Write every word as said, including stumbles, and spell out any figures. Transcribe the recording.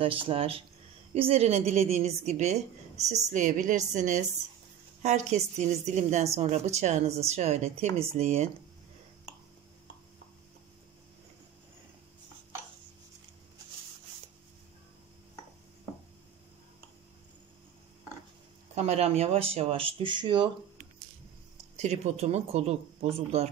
Arkadaşlar, üzerine dilediğiniz gibi süsleyebilirsiniz. Her kestiğiniz dilimden sonra bıçağınızı şöyle temizleyin. Kameram yavaş yavaş düşüyor. Tripodumun kolu bozuldu.